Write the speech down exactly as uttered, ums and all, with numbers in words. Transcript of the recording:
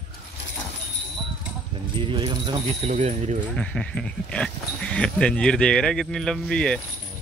जंजीरी हुई कम से कम बीस किलो की जंजीरी हुई। जंजीर देख रहा है कितनी लंबी है।